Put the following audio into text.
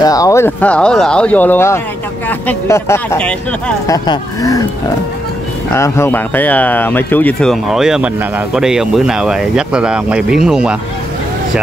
Ối là ối vô luôn á. Không bạn thấy mấy chú dễ thương hỏi mình là có đi không, bữa nào rồi dắt ra ngoài biển luôn mà.